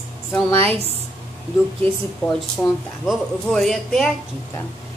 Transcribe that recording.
São mais do que se pode contar. Eu vou ler até aqui, tá?